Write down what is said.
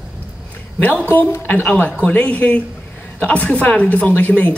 Welkom aan alle collega's, de afgevaardigden van de gemeente.